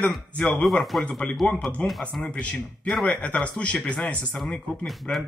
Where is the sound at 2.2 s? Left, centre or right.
Centre.